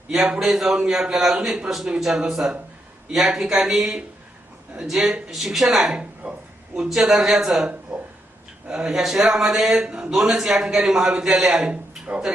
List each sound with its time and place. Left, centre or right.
0.1 s a man's voice: centre
7.7 s speech: centre